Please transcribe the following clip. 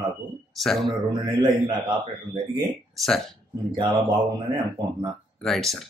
నాకు సార్. 2 నెలలు అయింది నాకు ఆపరేషన్ జరిగి. సార్. చాలా బాగుందని అనుకుంటున్నా. Right sir.